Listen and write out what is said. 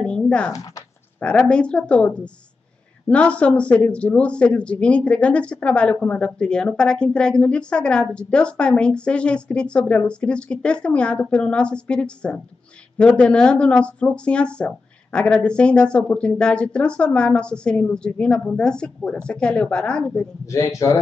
Linda! Parabéns para todos! Nós somos seres de luz, seres divinos, entregando este trabalho ao Comando Arcturiano para que entregue no livro sagrado de Deus Pai Mãe, que seja escrito sobre a luz crística e testemunhado pelo nosso Espírito Santo, reordenando o nosso fluxo em ação, agradecendo essa oportunidade de transformar nosso ser em luz divina, abundância e cura. Você quer ler o baralho, Dorinho? Gente, olha.